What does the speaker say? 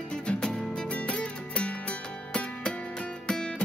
(no speech)